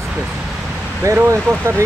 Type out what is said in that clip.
Pero en Costa Rica.